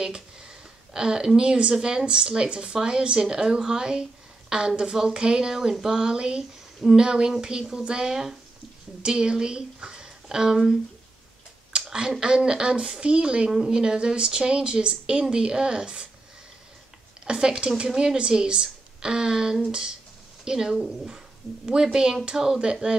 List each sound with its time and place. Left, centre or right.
0.0 s a woman's voice: centre
11.7 s a sound: right
12.1 s a woman's voice: centre
17.2 s a woman's voice: right